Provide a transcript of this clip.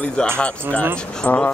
These are hopscotch.